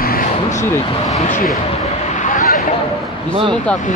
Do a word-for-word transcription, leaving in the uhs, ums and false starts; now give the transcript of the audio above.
Mentira, Heitor. Mentira. Isso Mano. Não tá com.